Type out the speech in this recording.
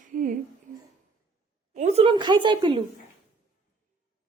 उचलून खायचं आहे पिल्लू.